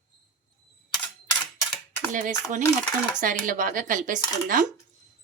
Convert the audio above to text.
ఇలా వేసుకొని మొత్తం ఒకసారి ఇలా బాగా కలిపేసుకుందాం.